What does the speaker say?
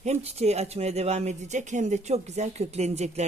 Hem çiçeği açmaya devam edecek hem de çok güzel köklenecekler.